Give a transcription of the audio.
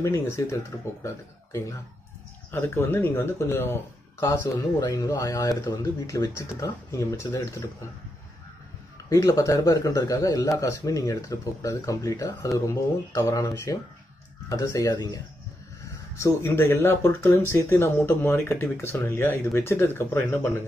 நீங்கள் சேர்த்து எடுத்துகிட்டு போகக்கூடாது, ஓகேங்களா? அதுக்கு வந்து நீங்கள் வந்து கொஞ்சம் காசு வந்து ஒரு 500 1000 வந்து வீட்டில் வச்சுட்டு தான் நீங்கள் மிச்சத்தை எடுத்துகிட்டு போகணும். வீட்டில் 10,000 ரூபாய் இருக்குன்றதுக்காக எல்லா காசுமே நீங்கள் எடுத்துகிட்டு போகக்கூடாது கம்ப்ளீட்டாக. அது ரொம்பவும் தவறான விஷயம், அதை செய்யாதீங்க. ஸோ இந்த எல்லா பொருட்களையும் சேர்த்து நான் மூட்டை மாதிரி கட்டி வைக்க சொன்னேன் இல்லையா, இது வச்சுட்டதுக்கப்புறம் என்ன பண்ணுங்க,